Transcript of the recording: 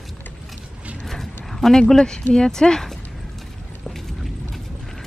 অনেকগুলো সিঁড়ি আছে।